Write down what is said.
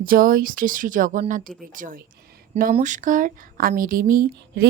জয় শ্রী শ্রী জগন্নাথ দেবের জয়। নমস্কার, আমি রিমি।